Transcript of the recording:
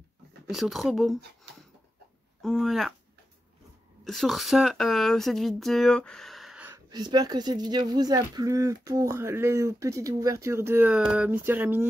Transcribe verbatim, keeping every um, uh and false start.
Ils sont trop beaux. Voilà. Sur ce, euh, cette vidéo, j'espère que cette vidéo vous a plu pour les petites ouvertures de euh, Mister et Minnie.